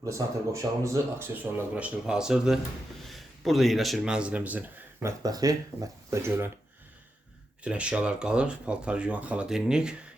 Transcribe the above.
Burada sanitar qovşağımızı aksesuarlar quraşdırılıb hazırdır. Burada yerləşir mənzilimizin mətbəxi. Mətbəxdə görülən bütün əşyalar qalır. Paltar yuyan xaladelnik.